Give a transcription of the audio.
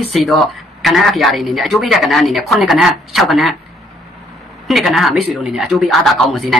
စေသောဂဏန်းအက္ခရာတွေအနေနဲ့အကျိုးပေးတဲ့ဂဏန်းအနေနဲ့9ဂဏန်း6ဂဏန်း2ဂဏန်းဟာမိတ်ဆွေတို့အနေနဲ့အကျိုးပေးအားသာကောင်းမွန်စေနိုင်။